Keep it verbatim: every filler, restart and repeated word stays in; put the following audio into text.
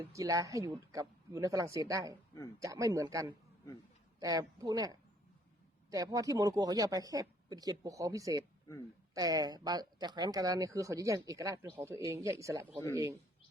กีฬาให้อยู่กับอยู่ในฝรั่งเศสได้ อืม จะไม่เหมือนกัน อืม แต่พวกเนี้ยแต่เพราะที่โมร็อกโกเขาแยกไปแค่เป็นเขตปกครองพิเศษ อืม แต่บางแต่แคว้นกาตาลันเนี่ยคือเขาจะแยกเอกราชเป็นของตัวเองแยกอิสระเป็นของตัวเอง